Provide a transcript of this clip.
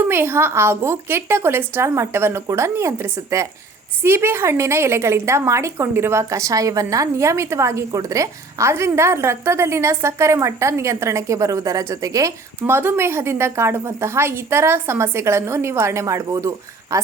ಮಧುಮೇಹ ಹಾಗೂ ಕೆಟ್ಟ ಕೊಲೆಸ್ಟ್ರಾಲ್ ಮಟ್ಟವನ್ನು ಕೂಡ ನಿಯಂತ್ರಿಸುತ್ತೆ. ಸೀಬೆ ಹಣ್ಣಿನ ಎಲೆಗಳಿಂದ ಮಾಡಿಕೊಂಡಿರುವ ಕಷಾಯವನ್ನು ನಿಯಮಿತವಾಗಿ ಕುಡಿದ್ರೆ ಅದರಿಂದ ರಕ್ತದಲ್ಲಿನ ಸಕ್ಕರೆ ಮಟ್ಟ ನಿಯಂತ್ರಣಕ್ಕೆ ಬರುವುದರ ಜೊತೆಗೆ ಮಧುಮೇಹದಿಂದ ಕಾಡುವಂತಹ ಇತರ ಸಮಸ್ಯೆಗಳನ್ನು ನಿವಾರಣೆ ಮಾಡಬಹುದು.